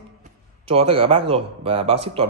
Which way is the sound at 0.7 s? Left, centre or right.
Centre.